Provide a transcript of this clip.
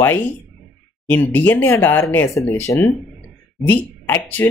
Why in DNA and RNA acylation we actually